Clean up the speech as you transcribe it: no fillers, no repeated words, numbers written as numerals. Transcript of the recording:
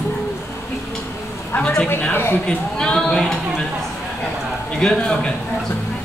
You can take a nap. We could wait a few minutes. You good? Okay.